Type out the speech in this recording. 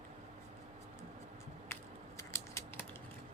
(no speech)